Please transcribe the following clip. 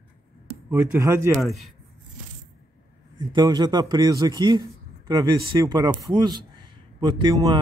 8 radiais. Então já está preso aqui, atravessei o parafuso, botei uma